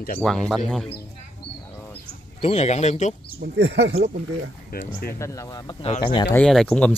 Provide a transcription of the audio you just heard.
Quằn banh ha. Chú nhà gần đây không chú? Bên kia, lúc bên kia. Đây cả nhà thấy ở đây cũng.